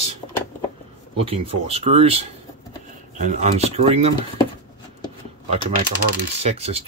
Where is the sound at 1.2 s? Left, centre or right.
Centre.